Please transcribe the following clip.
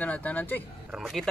Tanan, tanan, Choy. Aron makita.